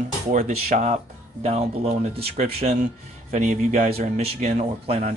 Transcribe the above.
For the shop down below in the description. If any of you guys are in Michigan or plan on